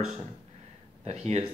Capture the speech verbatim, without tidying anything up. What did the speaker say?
That he is.